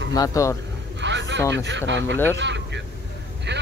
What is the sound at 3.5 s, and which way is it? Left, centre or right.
Speech, right.